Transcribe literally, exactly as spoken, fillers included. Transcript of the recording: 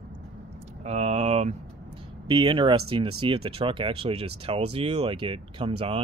Um, be interesting to see if the truck actually just tells you, like it comes on.